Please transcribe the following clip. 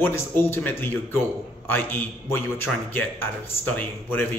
What is ultimately your goal, i.e. what you are trying to get out of studying whatever